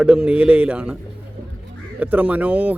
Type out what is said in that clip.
കടും നീലയിലാണ്. എത്ര മനോഹര.